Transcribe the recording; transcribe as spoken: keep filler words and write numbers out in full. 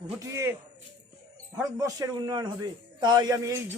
ঘটিয়ে ভারতবর্ষের উন্নয়ন হবে। তাই আমি এই।